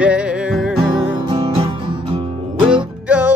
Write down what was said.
We'll go.